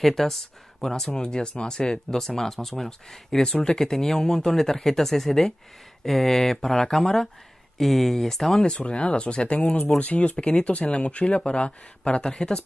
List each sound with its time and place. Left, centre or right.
0.0 s speech: centre
1.2 s speech: centre
2.1 s speech: centre
8.7 s speech: left
12.2 s speech: centre